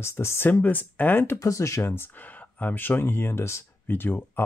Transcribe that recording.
The symbols and the positions I'm showing here in this video are